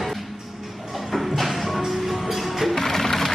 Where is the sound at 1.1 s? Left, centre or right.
Centre.